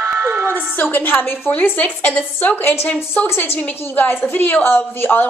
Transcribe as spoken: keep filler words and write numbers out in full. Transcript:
Hello, this is Ahsoka and Hammy four three six, and this is Ahsoka, and today I'm so excited to be making you guys a video of the All I